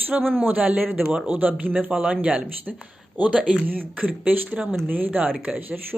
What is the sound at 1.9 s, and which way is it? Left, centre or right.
Speech, centre.